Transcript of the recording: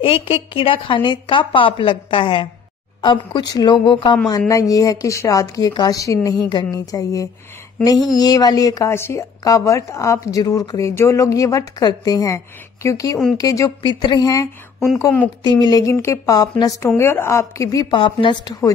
एक एक कीड़ा खाने का पाप लगता है। अब कुछ लोगों का मानना ये है कि श्राद्ध की एकादशी नहीं करनी चाहिए। नहीं, ये वाली एकादशी का व्रत आप जरूर करें। जो लोग ये व्रत करते हैं, क्योंकि उनके जो पितृ हैं उनको मुक्ति मिलेगी, उनके पाप नष्ट होंगे और आपके भी पाप नष्ट हो।